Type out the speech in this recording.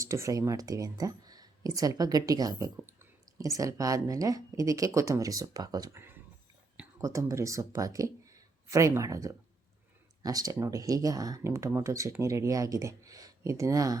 ಎಷ್ಟು ಫ್ರೈ ಮಾಡ್ತೀವಿ ಅಂತ. ಇದು ಸ್ವಲ್ಪ ಗಟ್ಟಿಗಾಗಬೇಕು. ಇದು ಸ್ವಲ್ಪ ಆದಮೇಲೆ ಇದಕ್ಕೆ ಕೊತ್ತಂಬರಿ ಸೊಪ್ಪು ಹಾಕೋದು. ಕೊತ್ತಂಬರಿ ಸೊಪ್ಪು ಹಾಕಿ ಫ್ರೈ ಮಾಡೋದು ಅಷ್ಟೇ. ನೋಡಿ, ಈಗ ನಿಮ್ಮ ಟೊಮೊಟೊ ಚಟ್ನಿ ರೆಡಿಯಾಗಿದೆ. ಇದನ್ನು.